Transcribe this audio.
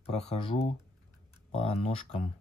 Прохожу по ножкам.